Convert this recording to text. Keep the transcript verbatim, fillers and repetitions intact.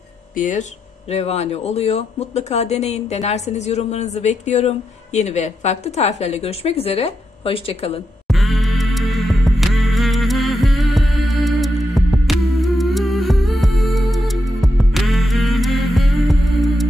bir revani oluyor. Mutlaka deneyin. Denerseniz yorumlarınızı bekliyorum. Yeni ve farklı tariflerle görüşmek üzere. Hoşça kalın.